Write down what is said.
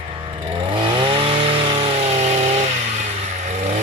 (no speech)